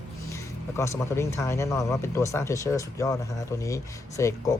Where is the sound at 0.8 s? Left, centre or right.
Centre.